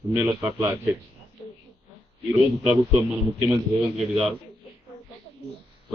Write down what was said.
MLA పట్ల వచ్చేది. ఈరోజు ప్రభుత్వం మన ముఖ్యమంత్రి రేవంత్ రెడ్డి గారు.